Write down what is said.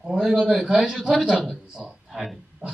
この映画で怪獣食べちゃうんだけどさ。はい。